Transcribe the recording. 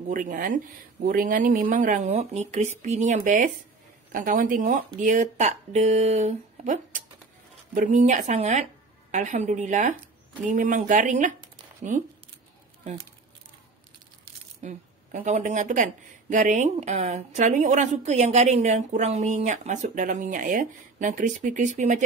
Gorengan. Gorengan ni memang rangup. Ni crispy ni yang best. Kawan-kawan tengok dia tak ada apa berminyak sangat. Alhamdulillah. Ni memang garing lah. Ni. Kawan-kawan dengar tu kan. Garing. Selalunya orang suka yang garing dan kurang minyak masuk dalam minyak ya. Dan crispy-crispy macam